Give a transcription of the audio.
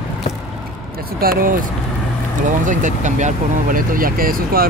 Estos cuadros los vamos a intercambiar por unos boletos, ya que esos cuadros